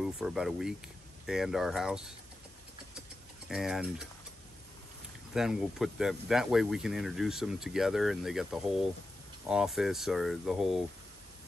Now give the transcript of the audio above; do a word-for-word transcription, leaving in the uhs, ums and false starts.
For about a week and our house. And then we'll put them, that way we can introduce them together and they got the whole office or the whole.